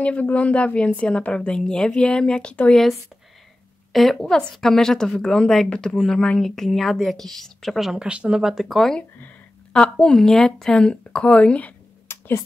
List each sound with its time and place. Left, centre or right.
0.0 s speech: left
3.9 s speech: centre
12.1 s a sound: left